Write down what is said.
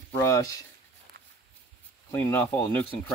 Brush, cleaning off all the nooks and